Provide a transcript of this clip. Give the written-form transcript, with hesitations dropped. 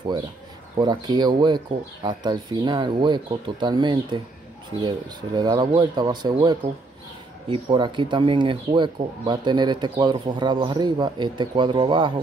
Fuera. Por aquí es hueco, hasta el final hueco totalmente. Si se le da la vuelta va a ser hueco. Y por aquí también es hueco. Va a tener este cuadro forrado arriba, este cuadro abajo.